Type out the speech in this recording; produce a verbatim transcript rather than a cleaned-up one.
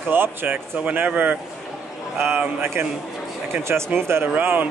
Object. So whenever um, I can I can just move that around.